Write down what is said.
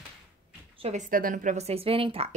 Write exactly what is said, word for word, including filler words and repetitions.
Deixa eu ver se tá dando pra vocês verem, tá.